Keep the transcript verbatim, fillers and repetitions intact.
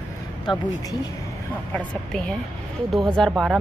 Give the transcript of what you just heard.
तब हुई थी, आप पढ़ सकते हैं। तो दो हज़ार बारह।